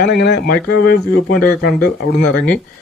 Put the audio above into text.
ഞാനങ്ങനെ microwave view point ഒക്കെ കണ്ട് അവിടെ നിന്ന് ഇറങ്ങി.